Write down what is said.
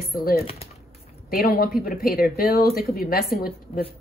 To live. They don't want people to pay their bills. They could be messing with